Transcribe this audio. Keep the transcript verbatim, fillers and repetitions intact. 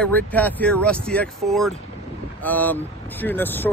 Ridpath here, Rusty Eck Ford, um, shooting a short.